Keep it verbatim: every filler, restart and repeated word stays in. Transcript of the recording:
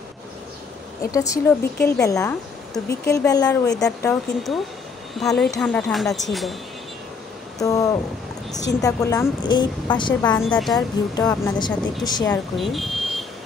এটা ছিল বিকেলবেলা। তো বিকেলবেলার ওয়েদারটাও কিন্তু ভালোই ঠান্ডা ঠান্ডা ছিল। তো চিন্তা করলাম এই পাশের বারান্দাটার ভিউটাও আপনাদের সাথে একটু শেয়ার করি।